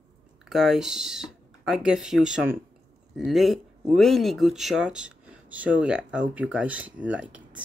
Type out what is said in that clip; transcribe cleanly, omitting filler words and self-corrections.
Guys, I give you some really good shots. So yeah, I hope you guys like it.